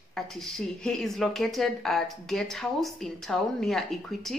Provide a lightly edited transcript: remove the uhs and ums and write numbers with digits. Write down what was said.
Atishi. He is located at Gate House in town near Equity.